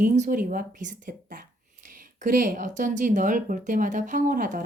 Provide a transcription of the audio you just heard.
소리와 비슷했다. 그래, 어쩐지 널 볼 때마다 황홀하더라.